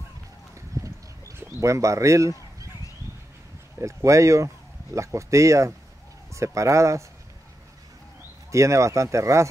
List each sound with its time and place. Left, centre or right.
0.6 s a sound: right
3.8 s speech: right
8.5 s speech: right